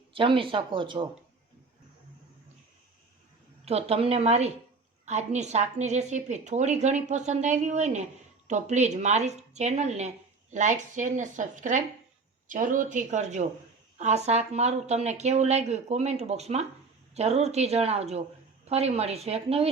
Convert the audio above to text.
જમી શકો છો. તો તમને મારી આજની શાકની રેસીપી થોડી ઘણી પસંદ આવી હોય ને, તો પ્લીઝ મારી ચેનલને લાઇક, શેર ને સબસ્ક્રાઈબ જરૂરથી કરજો. આ શાક મારું તમને કેવું લાગ્યું કોમેન્ટ બોક્સમાં જરૂરથી જણાવજો. ફરી મળીશું એક નવી.